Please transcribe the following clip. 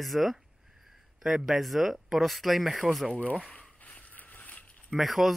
To je bez porostlej mechozou, jo.